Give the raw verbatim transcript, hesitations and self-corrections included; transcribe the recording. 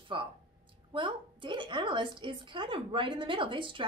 Fall? Well, data analyst is kind of right in the middle. They straddle